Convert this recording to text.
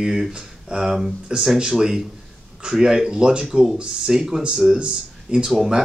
You essentially create logical sequences into a map.